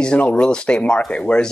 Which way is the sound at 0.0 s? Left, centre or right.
Centre.